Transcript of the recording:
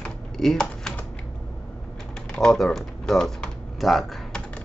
If other dot tag.